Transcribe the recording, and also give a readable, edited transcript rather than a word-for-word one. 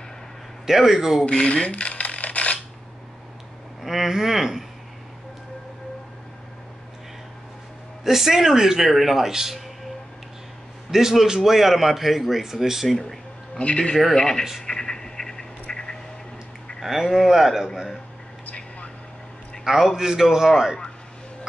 There we go, baby. The scenery is very nice. This looks way out of my pay grade for this scenery. I'm gonna be very honest. I ain't gonna lie though, man. I hope this go hard.